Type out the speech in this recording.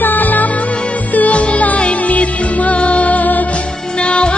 Xa lắm tương lai mịt mờ nào.